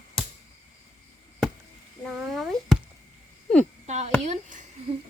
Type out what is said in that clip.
Nangangamoy. Tao yun.